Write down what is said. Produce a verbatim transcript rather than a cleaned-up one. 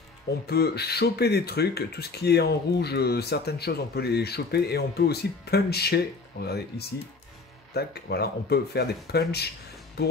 On peut choper des trucs, tout ce qui est en rouge, certaines choses on peut les choper et on peut aussi puncher. Regardez ici, tac, voilà, on peut faire des punches.